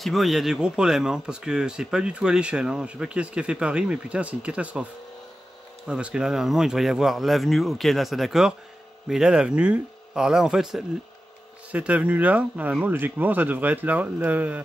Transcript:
Simon, il y a des gros problèmes, hein, parce que c'est pas du tout à l'échelle. Hein. Je sais pas qui est-ce qui a fait Paris, mais putain, c'est une catastrophe. Ouais, parce que là, normalement, il devrait y avoir l'avenue, ok, là, ça d'accord. Mais là, l'avenue... Alors là, en fait, cette avenue-là, normalement, logiquement, ça devrait être la...